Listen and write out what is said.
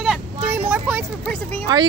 I got 3 more points for persevering. Are you